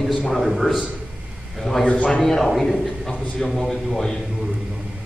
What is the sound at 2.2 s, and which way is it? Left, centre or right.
A man's voice, centre.